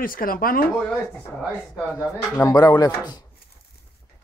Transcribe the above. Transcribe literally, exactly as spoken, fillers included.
Σκάλα πάνω. Όχι, όχι στη σκάλα, όχι στη σκάλα. Να μπορεί να δουλεύει.